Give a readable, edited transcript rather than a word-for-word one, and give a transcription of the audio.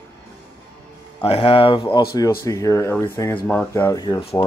I have also, you'll see here, everything is marked out here for